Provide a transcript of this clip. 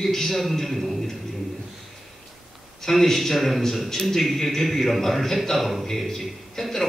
이게 기사 문장에 나옵니다. 이런 게. 상해 시찰을 하면서 천재기계 개벽이란 말을 했다고 해야지. 했다라고.